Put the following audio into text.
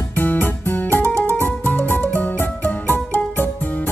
(no speech)